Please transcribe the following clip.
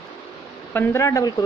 15 double.